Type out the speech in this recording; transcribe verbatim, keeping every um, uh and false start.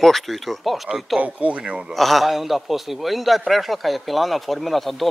Poštu i to. Poštu i to. Pa u kuhinju onda. Aha. Pa je onda posle, i onda je prešla kad je pilana formirana dole.